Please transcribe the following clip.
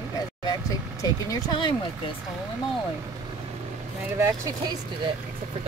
You guys have actually taken your time with this. Holy moly. Might have actually tasted it, except for